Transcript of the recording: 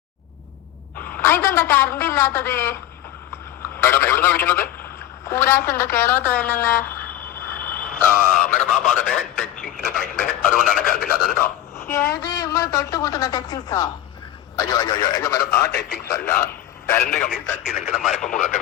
ഇതെന്താ കറണ്ട് ഇല്ലാത്തത്? മാഡം എവിടുന്നാ വിളിക്കുന്നത്? കൂരാച്ചുണ്ട് കേളോത്ത് വരുന്നെന്ന്. മാഡം, ആ ഭാഗത്തെ ടച്ചിങ്സിന്റെ പണിയുണ്ട്, അതുകൊണ്ടാണ് കറണ്ട് ഇല്ലാത്തത് കേട്ടോ. ഏത് നമ്മൾ തൊട്ട് കൂട്ടുന്ന ടച്ചിങ്സോ? അയ്യോ അയ്യോ അയ്യോ അയ്യോ മാഡം, ആ ടച്ചിങ്സ് അല്ല, കറണ്ട് കമ്പി തട്ടി നിൽക്കുന്ന മരക്കൊമ്പുകളൊക്കെ.